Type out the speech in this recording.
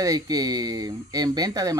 De que en venta de